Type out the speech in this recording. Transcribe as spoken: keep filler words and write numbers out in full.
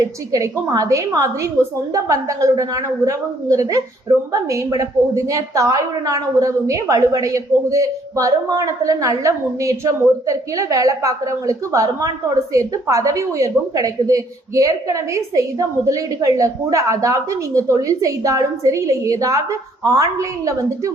வெற்றி கிடைக்கும். அதே மாதிரி உங்க சொந்த பந்தங்களுடனான உறவுங்கிறது ரொம்ப மேம்பட போகுதுங்க. தாயுடனான உறவுமே வலுவடைய போகுது. வருமானத்துல நல்ல முன்னேற்றம். ஒருத்தர் கீழே வேலை பார்க்குறவங்களுக்கு வருமானத்தோடு சேர்த்து பதவி உயர்வும் கிடைக்குது. ஏற்கனவே செய்த முதலீடுகள்ல கூட, அதாவது நீங்க தொழில் செய்தாலும் சரி, இல்லை ஏதாவது ஆன்லைன்ல வந்துட்டு.